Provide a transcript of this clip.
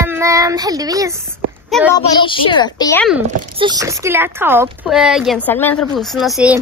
Men heldigvis, når vi kjørte hjem, så skulle jeg ta opp genseren min fra posen og si.